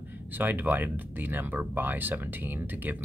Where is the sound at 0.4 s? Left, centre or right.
Right.